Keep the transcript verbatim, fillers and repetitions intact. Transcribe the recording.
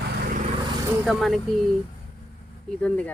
ఇంకా మనకి ఇది ఉంది కదా.